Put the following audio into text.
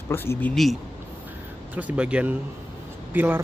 Plus EBD. Terus di bagian pilar